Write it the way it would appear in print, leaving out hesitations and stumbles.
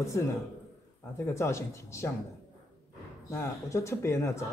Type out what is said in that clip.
字呢，啊，这个造型挺像的。那我就特别呢找。